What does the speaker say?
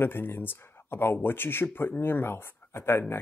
Opinions about what you should put in your mouth at that next.